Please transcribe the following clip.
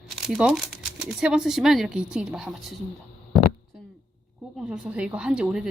이거 세 번 쓰시면 이렇게 2층이 다 맞춰집니다. 저는 고급공식을 써서 이거 한지 오래됐.